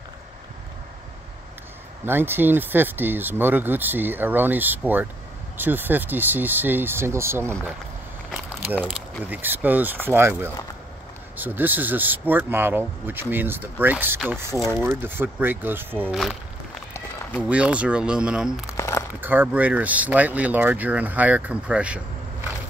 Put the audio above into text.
1950s Moto Guzzi Airone Sport, 250cc single cylinder, with the exposed flywheel. So this is a sport model, which means the brakes go forward, the foot brake goes forward, the wheels are aluminum, the carburetor is slightly larger and higher compression.